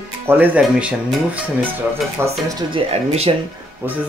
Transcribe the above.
College admission new semester, অর্থাৎ first semester যে admission process.